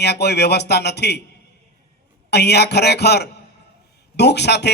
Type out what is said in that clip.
અહીંયા કોઈ વ્યવસ્થા નથી. અહીંયા ખરેખર દુઃખ સાથે.